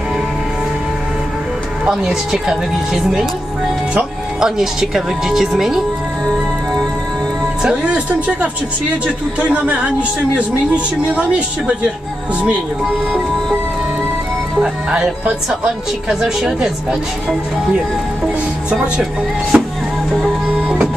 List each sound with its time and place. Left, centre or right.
1.9 s speech: centre
4.4 s speech: centre
7.6 s speech: right
9.0 s speech: right
14.6 s speech: centre
16.1 s speech: centre
19.5 s music: right